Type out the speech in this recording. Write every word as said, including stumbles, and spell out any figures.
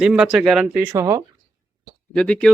ডিম বাচ্চা গ্যারান্টি সহ। যদি কেউ।